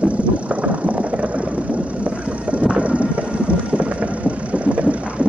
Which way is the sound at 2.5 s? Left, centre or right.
Right.